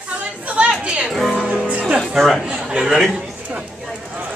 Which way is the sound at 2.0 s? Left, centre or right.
Centre.